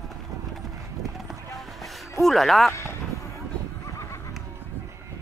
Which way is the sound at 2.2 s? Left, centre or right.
Centre.